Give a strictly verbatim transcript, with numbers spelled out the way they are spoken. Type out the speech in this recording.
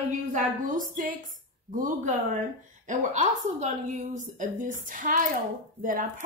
Use our glue sticks, glue gun, and we're also gonna use this tile that I